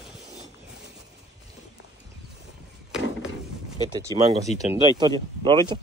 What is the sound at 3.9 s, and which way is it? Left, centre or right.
Speech, centre.